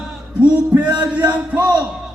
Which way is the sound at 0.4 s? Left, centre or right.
Centre.